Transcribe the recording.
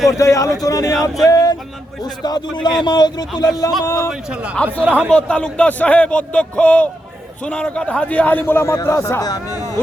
পর্যায়ে আলোচনা নিয়ে আছেন উস্তাদুল উলামা হযরতুল আল্লামা আফসর আহমদ তালুকদার সাহেব, অধ্যক্ষ, চুনারুঘাট হাজী আলিমুল্লাহ মাদ্রাসা।